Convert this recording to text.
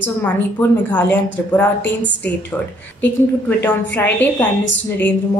Of Manipur, Meghalaya and Tripura attained statehood. Taking to Twitter on Friday, Prime Minister Narendra